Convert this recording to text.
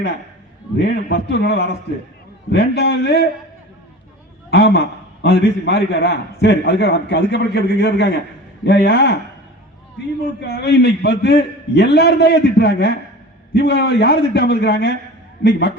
First ஒரு நாள் arrest, ரெண்டாவது ஆமா அந்த டிசி மாறிட்டாரா? சரி, அதுக்கப்புறம் கேட்டு இருக்காங்க. ஏயா திமுக இன்னைக்கு பார்த்து எல்லாரும் தான் திட்டுறாங்க. திமுக யாரும் திட்டாம இருக்கிறாங்க? இன்னைக்கு மக்கள்.